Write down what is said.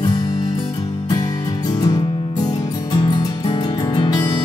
(no speech)